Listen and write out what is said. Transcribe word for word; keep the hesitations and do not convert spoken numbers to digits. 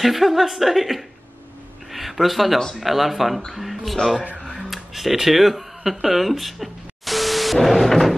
From last night. But it was fun though. I had a lot of fun. So stay tuned.